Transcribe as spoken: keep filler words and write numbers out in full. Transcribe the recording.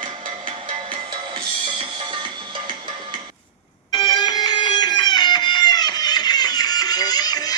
(no speech)